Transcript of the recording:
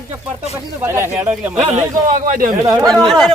પડતો કશું તો એટલે હેડો એટલે મજા નહીં તો વાગવા દે અમે. હેડો, હેડો.